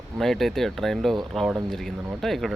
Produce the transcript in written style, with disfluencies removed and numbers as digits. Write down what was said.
Night అయితే ట్రైన్లో రావడం జరిగిందనమాట. ఇక్కడ.